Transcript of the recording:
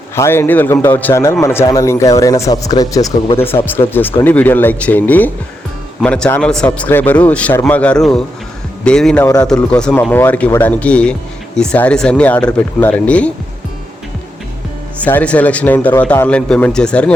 Hi అండి, welcome to our channel. మన channel ఇంకా ఎవరైనా సబ్స్క్రైబ్ చేసుకోకపోతే సబ్స్క్రైబ్ చేసుకోండి, వీడియోని లైక్ చేయండి. మన ఛానల్ సబ్స్క్రైబరు శర్మ గారు దేవీ నవరాత్రుల కోసం అమ్మవారికి ఇవ్వడానికి ఈ శారీస్ అన్నీ ఆర్డర్ పెట్టుకున్నారండి. శారీ సెలెక్షన్ అయిన తర్వాత ఆన్లైన్ పేమెంట్ చేశారు.